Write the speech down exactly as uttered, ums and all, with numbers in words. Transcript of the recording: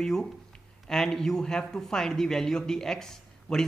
you, and you have to find the value of the x. What is